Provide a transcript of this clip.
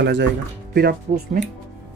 चला जाएगा। फिर आपको उसमें।